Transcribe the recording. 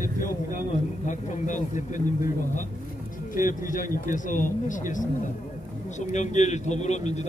대표 부장은 각 정당 대표님들과 국회 부의장님께서 하시겠습니다. 송영길 더불어민주당.